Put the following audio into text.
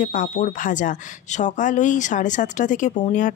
পাঁপড় ভাজা। সকাল ওই 7:30 থেকে 7:45।